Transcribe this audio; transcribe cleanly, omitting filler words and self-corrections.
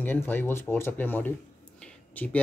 5 volts power supply module, GPIO.